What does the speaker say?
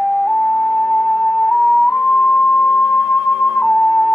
(no speech)